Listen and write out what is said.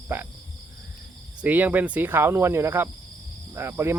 8 สียังเป็นสีขาวนวลอยู่นะครับ ปริ